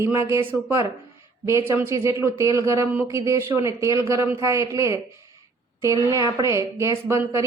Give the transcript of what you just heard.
ધીમા ગેસ ઉપર 2 ચમચી જેટલું તેલ ગરમ મૂકી દઈશું અને તેલ ગરમ થાય એટલે તેલને આપણે ગેસ બંધ કરી.